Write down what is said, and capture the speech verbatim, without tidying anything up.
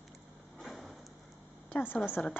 じゃあそろそろ。